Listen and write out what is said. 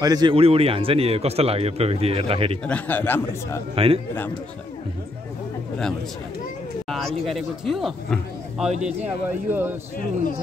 अहिले चाहिँ उडी उडी हान्छ नि, कस्तो लाग्यो यो प्रविधि हेर्दाखेरि? राम्रो छ। होइन? राम्रो छ, राम्रो छ। हाल्ने गरेको थियो। अहिले चाहिँ अब यो सुरु हुन्छ।